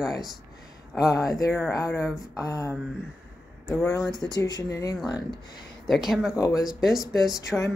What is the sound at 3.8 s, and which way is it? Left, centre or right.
Speech, left.